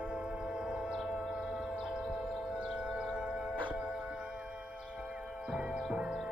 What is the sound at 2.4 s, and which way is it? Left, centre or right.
Music, centre.